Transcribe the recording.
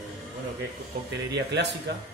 Bueno, que es coctelería clásica.